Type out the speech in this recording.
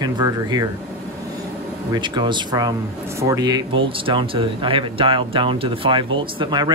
Converter here, which goes from 48 volts down to, I have it dialed down to the 5 volts that my